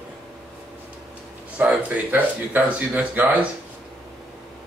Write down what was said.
Sine theta. You can see this, guys.